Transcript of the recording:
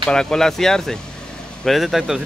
Para colasearse. Pero ese tractorcito.